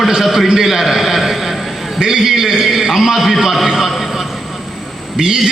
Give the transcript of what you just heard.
ശത്രു ഇന്ത്യയിലാരാ? ഡൽഹിയിൽ ആം ആദ്മി പാർട്ടി.